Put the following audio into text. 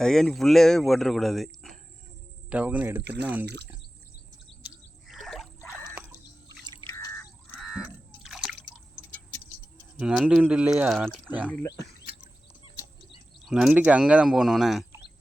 அதுக்காண்டி ஃபுல்லாகவே போட்டுறக்கூடாது. டபக்குன்னு எடுத்துட்டுனா வந்து. நண்டு கிண்டு இல்லையா? இல்லை. நண்டுக்கு அங்கே தான் போகணுண்ணே.